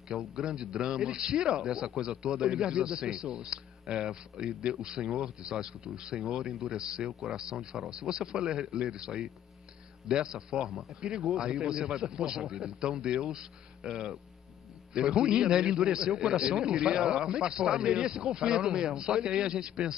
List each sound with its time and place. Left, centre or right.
0.1 s speech: right
7.5 s speech: centre
7.9 s speech: right